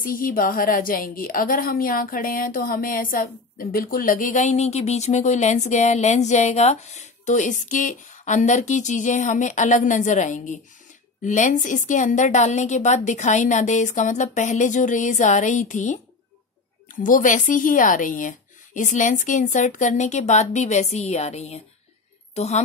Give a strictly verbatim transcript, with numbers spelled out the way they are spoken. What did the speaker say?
ही बाहर आ जाएंगी। अगर हम यहाँ खड़े हैं तो हमें ऐसा बिल्कुल लगेगा ही नहीं कि बीच में कोई लेंस गया है। लेंस जाएगा तो इसके अंदर की चीजें हमें अलग नजर आएंगी। लेंस इसके अंदर डालने के बाद दिखाई ना दे, इसका मतलब पहले जो रेज आ रही थी वो वैसी ही आ रही हैं, इस लेंस के इंसर्ट करने के बाद भी वैसी ही आ रही हैं। तो हम।